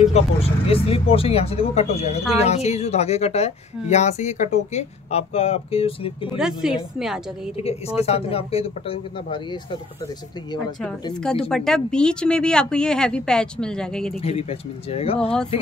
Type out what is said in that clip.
का पोर्शन, ये sleeve portion यहाँ से देखो कट हो जाएगा। तो यहाँ से जो धागे कटा है, यहाँ से ये कट होके आपका आपके जो स्लीव के लिए पूरा स्लीव्स में आ जाएगा। ठीक है, इसके साथ में आपका ये दुपट्टा देखो कितना भारी है, इसका दुपट्टा देख सकते हैं ये वाला। अच्छा, इसका दुपट्टा बीच में भी आपको ये हैवी पैच मिल जाएगा, ये देखिए हैवी पैच मिल जाएगा। बहुत।